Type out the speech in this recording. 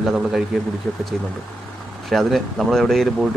നമ്മൾ കഴിക്കുകയും കുടിക്കുകയൊക്കെ ചെയ്യുന്നുണ്ട്. പക്ഷേ അതിന് നമ്മൾ എവിടെയെങ്കിലും പോയിട്ട്.